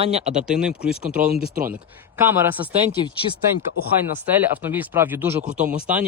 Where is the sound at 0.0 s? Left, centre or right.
Right.